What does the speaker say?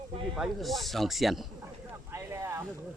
สองเซียน